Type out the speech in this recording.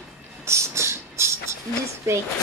This way.